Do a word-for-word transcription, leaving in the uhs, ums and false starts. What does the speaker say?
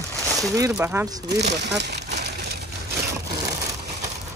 Subir, bajar, subir, bajar.